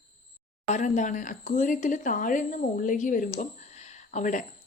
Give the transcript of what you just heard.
കാരണം എന്താണ്? അക്വേറിയത്തിൽ താഴെ നിന്ന് മുകളിലേക്ക് വരുമ്പം അവിടെ